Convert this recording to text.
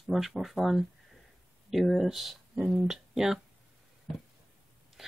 Much more fun to do this, and yeah.